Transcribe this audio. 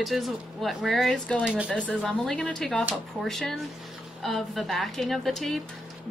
Which is where I was going with this, is I'm only going to take off a portion of the backing of the tape.